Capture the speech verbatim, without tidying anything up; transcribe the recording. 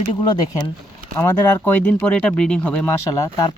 গুলো দেখেন, আমাদের আর কয়েকদিন পরে এটা ব্রিডিং হবে মাশাআল্লাহ। তার।